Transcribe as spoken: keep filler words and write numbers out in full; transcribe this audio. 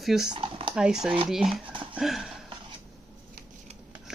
Fuse eyes already.